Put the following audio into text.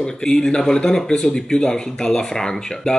Perché il napoletano ha preso di più dalla Francia,